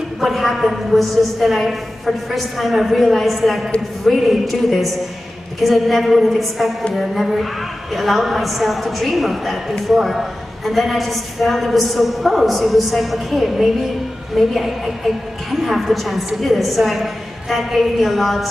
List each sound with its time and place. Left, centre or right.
0.2 s a woman's voice: centre